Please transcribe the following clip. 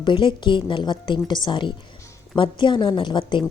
ಬೆಳಗ್ಗೆ 48 ಸಾರಿ, ಮಧ್ಯಾಹ್ನ 48.